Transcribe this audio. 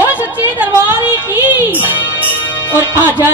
सच्चे दरबार की। और आजा।